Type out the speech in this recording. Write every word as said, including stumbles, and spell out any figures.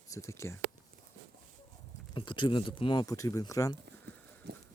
Це таке. Потрібна допомога, потрібен кран.